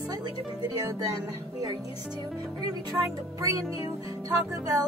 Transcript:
Slightly different video than we are used to. We're going to be trying the brand new Taco Bell.